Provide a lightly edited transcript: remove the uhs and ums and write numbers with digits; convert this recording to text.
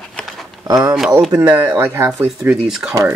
I'll open that like halfway through these cards.